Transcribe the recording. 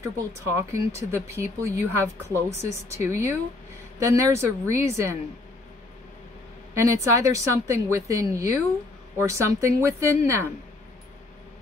Talking to the people you have closest to you, then there's a reason. And it's either something within you or something within them.